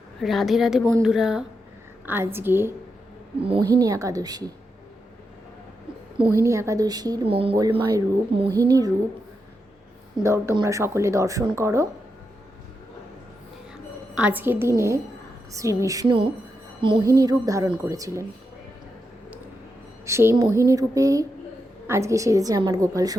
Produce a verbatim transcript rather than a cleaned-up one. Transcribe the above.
রাধে রাধে বন্ধুরা, আজকে মোহিনী একাদশী। মোহিনী একাদশীর মঙ্গলময় রূপ, মোহিনী রূপ তোমরা সকলে দর্শন করো। আজকের দিনে শ্রী বিষ্ণু মোহিনী রূপ ধারণ করেছিলেন। সেই মোহিনী রূপেই আজকে সেজেছে আমার গোপাল।